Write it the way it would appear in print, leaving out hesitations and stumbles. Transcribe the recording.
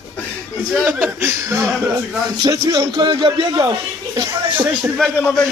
Idziemy! Dobra, Przed chwilą kolega biegał. Szczęśliwego nowego.